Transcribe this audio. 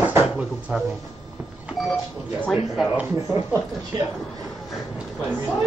Like, look what's happening. 20 seconds. Yeah.